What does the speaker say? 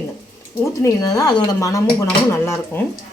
ஊற்றுனீங்கன்னா தான் அதோட மனமும் குணமும் நல்லாயிருக்கும்.